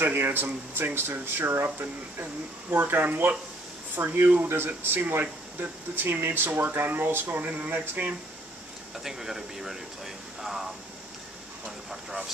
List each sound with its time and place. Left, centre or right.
0.0 s speech: right
7.4 s speech: right
8.9 s speech: centre